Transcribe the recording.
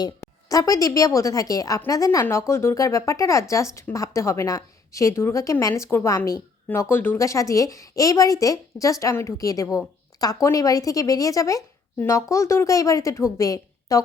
তারপরে দিব্যা বলতে থাকে, আপনাদের না নকল দুর্গার ব্যাপারটা না জাস্ট ভাবতে হবে না, সেই দুর্গাকে ম্যানেজ করবো আমি। নকল দুর্গা সাজিয়ে এই বাড়িতে জাস্ট আমি ঢুকিয়ে দেবো। কাকন এই বাড়ি থেকে বেরিয়ে যাবে, নকল দুর্গা এই বাড়িতে ঢুকবে।